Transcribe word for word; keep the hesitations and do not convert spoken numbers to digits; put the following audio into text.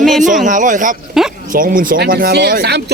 แม่ สองห้าร้อยครับสองหมื่นสองพันห้าร้อย สาม